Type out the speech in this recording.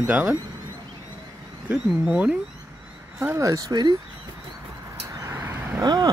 Darling. Good morning. Hello, sweetie. Ah.